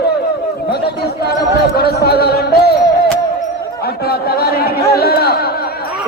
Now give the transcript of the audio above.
మొదటి స్థానంలో కొనసాగాలంటే అటు అత్తగారింటికి వెళ్ళాలా?